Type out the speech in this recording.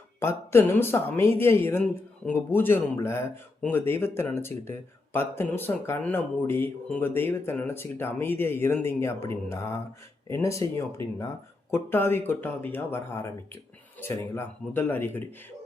10 நிமிஷம் அமைதியாக உங்கள் பூஜை ரூமில் உங்கள் தெய்வத்தை நினச்சிக்கிட்டு 10 நிமிஷம் கண்ணை மூடி உங்கள் தெய்வத்தை நினச்சிக்கிட்டு அமைதியாக இருந்தீங்க அப்படின்னா என்ன செய்யும் அப்படின்னா கொட்டாவி கொட்டாவியாக வர ஆரம்பிக்கும். சரிங்களா? முதல் அறிகுறி.